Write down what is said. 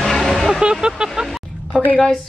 Okay guys,